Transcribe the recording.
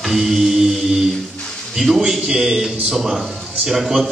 Di lui che insomma si racconta.